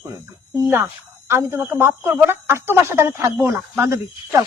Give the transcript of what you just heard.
করে দিও। না, আমি তোমাকে মাফ করবো না, আর তোমার সাথে আমি থাকবো না। বান্ধবী চল।